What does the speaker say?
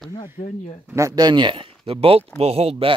We're not done yet. Not done yet. The bolt will hold back.